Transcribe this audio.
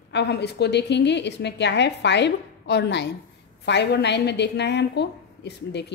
अब हम इसको देखेंगे, इसमें क्या है, 5 और 9। 5 और 9 में देखना है हमको। इसमें देखिए।